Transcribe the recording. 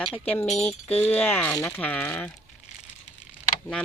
แล้วก็จะมีเกลือนะคะ น้